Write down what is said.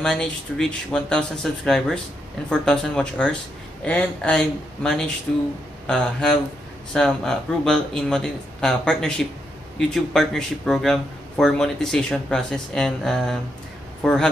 Managed to reach 1,000 subscribers and 4,000 watch hours, and I managed to have some approval in partnership, YouTube partnership program for monetization process and for having.